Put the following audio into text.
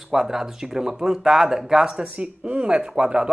Quadrados de grama plantada, gasta-se 1 metro quadrado.